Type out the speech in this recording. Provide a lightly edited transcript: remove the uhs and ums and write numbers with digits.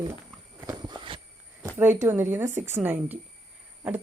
Rate വന്നിരിക്കുന്നത് 690. അടുത്ത.